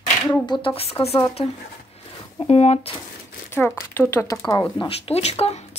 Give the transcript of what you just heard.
Грубо так сказати. От. Так, тут така одна штучка.